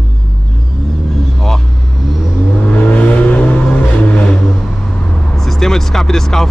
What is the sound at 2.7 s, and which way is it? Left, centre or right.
Vehicle, left.